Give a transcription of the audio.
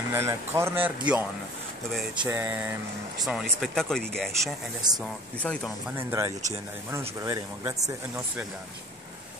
Nel corner Gion, dove ci sono gli spettacoli di geishe, e adesso di solito non fanno entrare gli occidentali, ma noi ci proveremo grazie ai nostri agganci.